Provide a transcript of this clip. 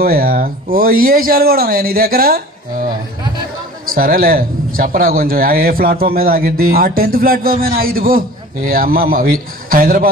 ఓ ఈ ఏషాలు కూడా ఉన్నాయా నీ దగ్గర? సరేలే చెప్పరా కొంచెం, ఏ ప్లాట్ఫామ్ మీద ఆగిద్ది? ఆ 10th platform మీద ఆగిద్ది పో. ఏ అమ్మ హైదరాబాద్.